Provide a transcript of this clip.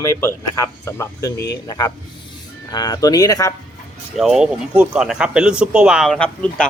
ไม่เปิดนะครับสำหรับเครื่องนี้นะครับ ตัวนี้นะครับ เดี๋ยวผมพูดก่อนนะครับ เป็นรุ่นซูเปอร์วาลนะครับรุ่นตา